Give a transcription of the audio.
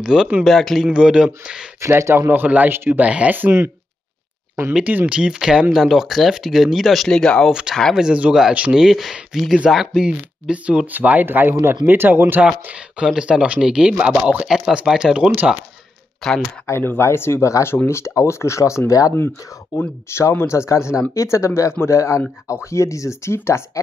Württemberg liegen würde, vielleicht auch noch leicht über Hessen. Und mit diesem Tief kämen dann doch kräftige Niederschläge auf, teilweise sogar als Schnee. Wie gesagt, bis zu 200, 300 Meter runter könnte es dann noch Schnee geben, aber auch etwas weiter drunter kann eine weiße Überraschung nicht ausgeschlossen werden. Und schauen wir uns das Ganze am EZMWF-Modell an. Auch hier dieses Tief, das